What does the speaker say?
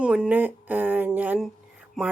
മുന്നേ ഞാൻ.